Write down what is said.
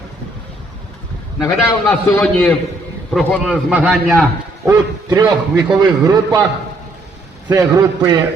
Нагадаю, у нас сьогодні проходили змагання у трьох вікових групах. Це групи.